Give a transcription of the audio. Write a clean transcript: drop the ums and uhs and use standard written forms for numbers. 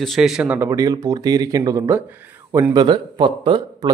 Registration നടപടികൾ പൂർത്തീകരിക്കേണ്ടതുണ്ട്. 9, 10,